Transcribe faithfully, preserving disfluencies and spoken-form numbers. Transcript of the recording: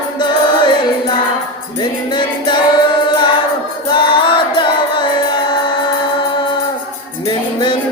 ಇಲ್ಲ, ನಿನ್ನಿಂದೆಲ್ಲವೂ ಸಾಧ್ಯವಯ್ಯ, ನಿನ್ನಿಂದ.